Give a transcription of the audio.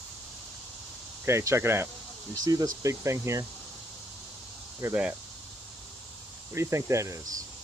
Okay, check it out. You see this big thing here? Look at that. What do you think that is?